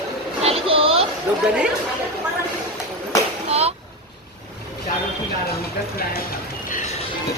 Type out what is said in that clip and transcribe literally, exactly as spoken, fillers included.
झाली झोप? झोप झाली? हो. चार रोटी ला रहा हूँ, दस लाया था.